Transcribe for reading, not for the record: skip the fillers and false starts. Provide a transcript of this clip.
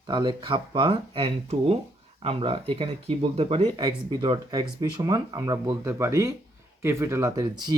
তাহলে খাপ্পা N2 আমরা এখানে কি বলতে পারি? X B dot X B সমান আমরা বলতে পারি ক্যাপিটাল হাতের জি।